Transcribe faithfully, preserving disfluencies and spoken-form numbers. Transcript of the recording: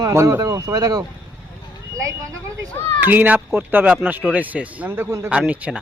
বন্ধ। দেখো, দেখো, সবাই দেখো। ক্লিন আপ করতে হবে, আপনার স্টোরেজ শেষ। ম্যাম, দেখুন দেখুন। আর নিচ্ছে না।